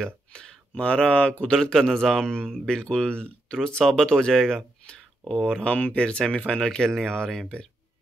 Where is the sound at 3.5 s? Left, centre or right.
Centre.